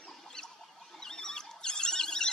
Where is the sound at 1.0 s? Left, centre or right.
Centre.